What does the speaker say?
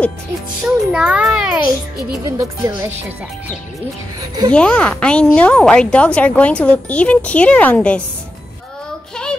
It's so nice. It even looks delicious, actually. Yeah, I know. Our dogs are going to look even cuter on this. Okay,